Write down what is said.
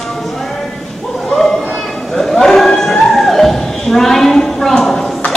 Ryan Roberts.